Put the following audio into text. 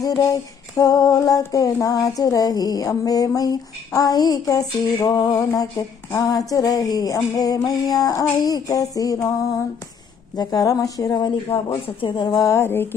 रही ढोलक, नाच रही अम्बे मैया आई कैसी रौनक, नाच रही अम्बे मैया आई कैसी रौनक। जयकारा माँ शेरावाली का, बोल सच्चे दरबार की।